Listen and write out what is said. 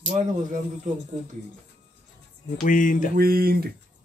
Bana ngozam kuthiwa Nkubhini. Nkwinta. Nkwinti.